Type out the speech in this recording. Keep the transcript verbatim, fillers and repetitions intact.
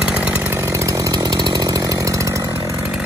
(no speech)